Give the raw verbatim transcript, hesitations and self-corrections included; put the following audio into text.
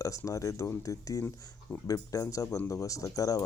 असणारे दोन ते तीन बिबट्यांचा बंदोबस्त करावा.